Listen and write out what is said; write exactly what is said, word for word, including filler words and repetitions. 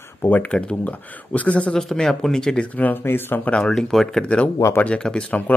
Provide कर दूंगा। उसके साथ साथ दोस्तों मैं आपको नीचे डिस्क्रिप्शन बॉक्स में इस रोम का download link provide कर दे रहा हूँ, वहाँ पर जाकर आप इस रोम को।